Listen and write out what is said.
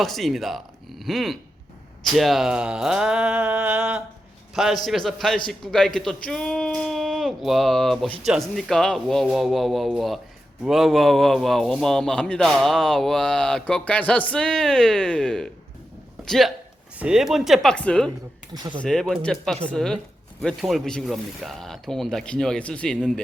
박스입니다. 자, 80에서 89가 이렇게 또 쭉, 와, 멋있지 않습니까? 와, 와, 와, 와, 와. 와, 와, 와, 와, 어마어마합니다. 와, 코카서스. 자, 세 번째 박스. 이거 부셔졌네. 세 번째 박스. 왜 통을 부시고 그럽니까? 통은 다 기묘하게 쓸 수 있는데.